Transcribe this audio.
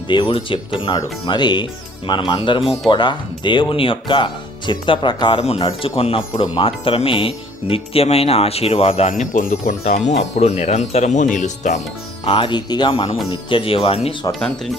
దేవుడు చెప్తున్నాడు. మరి మనమందరము కూడా దేవుని యొక్క చిత్త ప్రకారము నడుచుకున్నప్పుడు మాత్రమే నిత్యమైన ఆశీర్వాదాన్ని పొందుకుంటాము. అప్పుడు నిరంతరము నిలుస్తాము. ఆ రీతిగా మనము నిత్య జీవాన్ని స్వతంత్రించు.